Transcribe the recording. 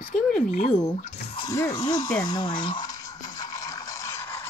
Let's get rid of you. You're a bit annoying.